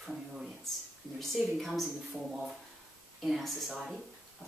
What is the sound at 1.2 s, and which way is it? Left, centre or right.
Speech, centre.